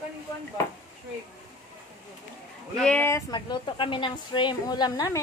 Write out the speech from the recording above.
Yes, magluto kami ng shrimp ulam namin.